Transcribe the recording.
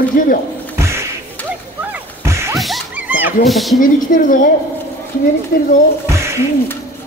10秒。さあ、両者決めに来てるぞ。決めに来てるぞ。うん。